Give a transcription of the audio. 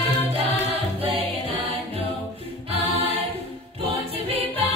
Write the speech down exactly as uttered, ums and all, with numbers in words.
I'm playing, I know I'm born to be.